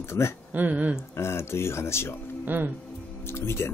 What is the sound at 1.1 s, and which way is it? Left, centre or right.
Speech, left.